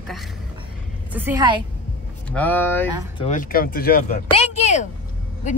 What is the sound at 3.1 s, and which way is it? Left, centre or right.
Speech, left.